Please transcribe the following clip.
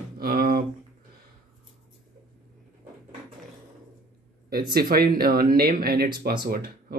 It's Sify name and its password.